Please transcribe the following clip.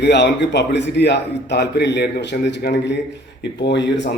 അവനക്ക് പബ്ലിസിറ്റി താല്പര്യമില്ലായിരുന്നു. പക്ഷെ എന്താ വെച്ചിട്ടാണെങ്കിൽ ഇപ്പോൾ ഈ ഒരു